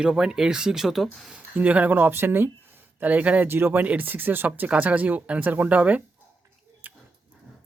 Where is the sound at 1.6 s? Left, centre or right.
Right.